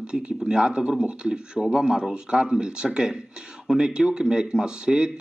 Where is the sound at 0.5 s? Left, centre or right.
Right.